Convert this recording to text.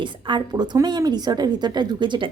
আর প্রথমেই আমি রিসর্টের ভিতরটা ঢুকে যেটা